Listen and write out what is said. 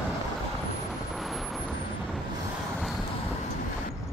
(no speech)